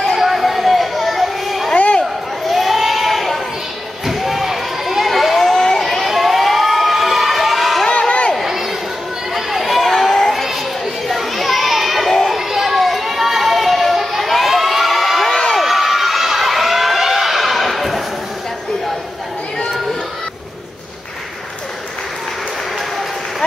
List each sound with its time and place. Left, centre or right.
0.0 s chatter: centre
1.7 s a sound: left
2.5 s sheep: centre
4.0 s a sound: centre
8.4 s crowd: centre
9.3 s a sound: centre
10.3 s children playing: centre
12.1 s children playing: centre
12.4 s children playing: centre
15.2 s crowd: centre